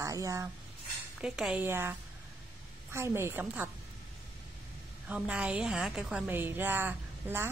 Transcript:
Lại cái cây khoai mì cẩm thạch. Hôm nay hả, cây khoai mì ra lá.